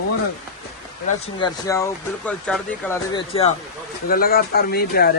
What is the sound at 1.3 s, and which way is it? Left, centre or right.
Speech, centre.